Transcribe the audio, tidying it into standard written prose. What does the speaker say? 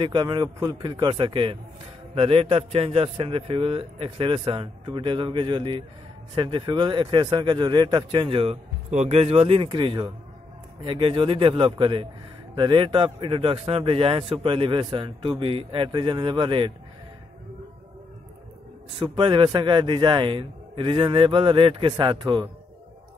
Requirement को fulfil कर सके। The rate of change of centrifugal acceleration to be develop gradually. Centrifugal acceleration का जो rate of change हो वो ग्रेजुअली इंक्रीज हो या ग्रेजुअली डेवलप करे। The rate of introduction of design super elevation to be at reasonable rate. Super elevation का design reasonable rate के साथ हो।